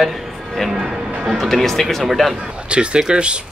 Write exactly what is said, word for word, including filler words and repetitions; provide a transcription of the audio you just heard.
And we'll put the new stickers and we're done. Two stickers.